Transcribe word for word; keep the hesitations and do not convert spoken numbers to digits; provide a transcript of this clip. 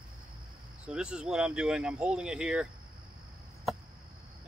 So this is what I'm doing. I'm holding it here.